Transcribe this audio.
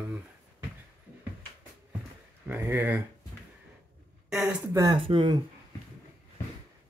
Right here. That's the bathroom.